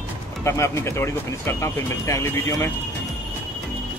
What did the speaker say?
तब तक मैं अपनी कचौड़ी को फिनिश करता हूँ, फिर मिलते हैं अगली वीडियो में।